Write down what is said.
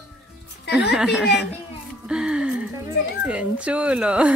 Salud, Steven. Bien chulo.